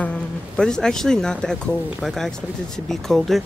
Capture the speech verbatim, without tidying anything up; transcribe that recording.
Um, but it's actually not that cold. Like, I expected it to be colder.